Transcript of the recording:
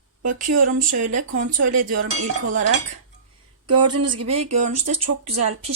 Bakıyorum şöyle, kontrol ediyorum ilk olarak. Gördüğünüz gibi görünüşte çok güzel pişti.